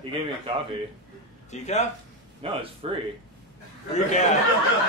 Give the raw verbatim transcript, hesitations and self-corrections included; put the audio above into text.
He gave me a coffee. Decaf? No, it's free. Free caf.